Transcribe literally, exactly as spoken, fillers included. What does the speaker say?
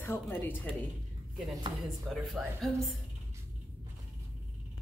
Help Medi Teddy get into his butterfly pose.